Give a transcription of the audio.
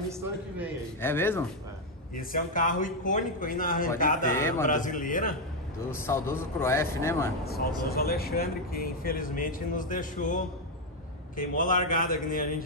Ano que vem aí. É mesmo? É. Esse é um carro icônico aí na arrancada ter, mano. Brasileira. Do saudoso Croef, né, mano? Saudoso Alexandre, que infelizmente nos deixou, queimou a largada, que nem a gente